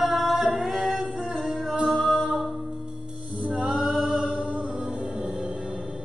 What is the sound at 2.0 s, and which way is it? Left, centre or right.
Mantra, centre.